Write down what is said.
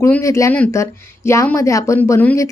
उकळून घेतल्यानंतर यामध्ये आपण बनवून घेतले.